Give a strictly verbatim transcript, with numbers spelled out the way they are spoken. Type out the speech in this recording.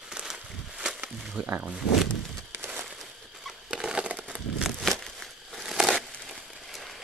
Hơi ảo nhỉ.